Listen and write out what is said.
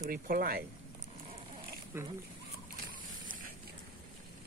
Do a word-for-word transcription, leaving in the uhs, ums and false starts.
Very polite. Mm-hmm.